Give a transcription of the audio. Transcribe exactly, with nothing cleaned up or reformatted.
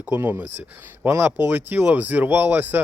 Економіці. Вона полетіла, взірвалася.